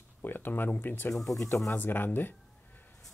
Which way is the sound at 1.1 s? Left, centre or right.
Centre.